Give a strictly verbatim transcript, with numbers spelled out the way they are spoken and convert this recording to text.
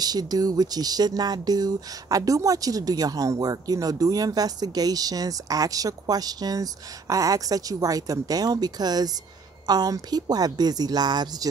Should do, what you should not do. I do want you to do your homework. You know, do your investigations, ask your questions. I ask that you write them down because um, people have busy lives. Just